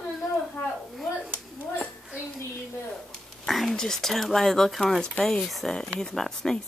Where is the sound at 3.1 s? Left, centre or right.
Centre.